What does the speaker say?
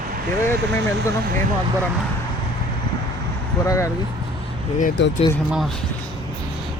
ఈరోజు అయితే మేము వెళ్తున్నాం, నేను అక్బర్ అన్న కూరగాయలకి. ఇదైతే వచ్చేసి మన.